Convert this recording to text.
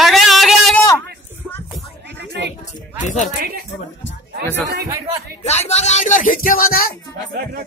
आ गया आ गया आ गया। जी sir, yes sir. Right बार खींच के बाद है।